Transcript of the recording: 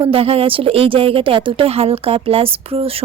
দেখা গেছিলো এই জায়গাটা এতটাই হালকা প্লাস পুরো।